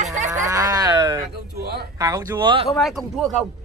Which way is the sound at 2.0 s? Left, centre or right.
Centre.